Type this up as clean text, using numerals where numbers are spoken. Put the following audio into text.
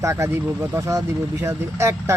টাকা দিব বা 10,000 দিব, 20,000 দিব, এক টাকা।